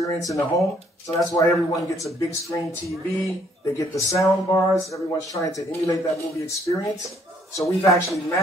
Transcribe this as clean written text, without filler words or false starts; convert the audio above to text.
In the home. So that's why everyone gets a big screen TV, they get the sound bars, everyone's trying to emulate that movie experience. So we've actually